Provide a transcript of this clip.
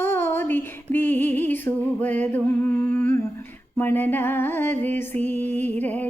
வீசுவதும் மணனாறு சீர.